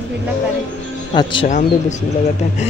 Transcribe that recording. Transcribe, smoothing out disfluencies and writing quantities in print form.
अच्छा, हम भी बिस्मिल्लाह करते हैं।